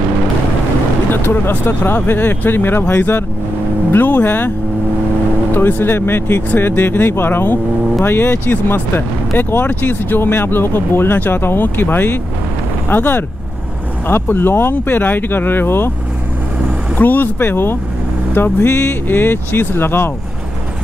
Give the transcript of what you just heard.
इधर थोड़ा रास्ता ख़राब है, एक्चुअली मेरा वाइज़र ब्लू है तो इसलिए मैं ठीक से देख नहीं पा रहा हूँ। भाई ये चीज़ मस्त है। एक और चीज़ जो मैं आप लोगों को बोलना चाहता हूँ कि भाई अगर आप लॉन्ग पे राइड कर रहे हो, क्रूज़ पे हो, तभी ये चीज़ लगाओ।